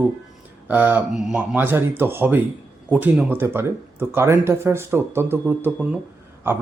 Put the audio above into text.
মাঝারি তো হবেই, কঠিনও হতে পারে। তো কারেন্ট অ্যাফেয়ার্সটা অত্যন্ত গুরুত্বপূর্ণ।